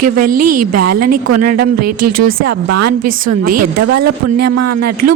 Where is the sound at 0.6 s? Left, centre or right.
Right.